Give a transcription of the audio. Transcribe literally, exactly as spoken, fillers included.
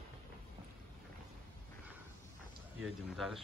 Едем дальше.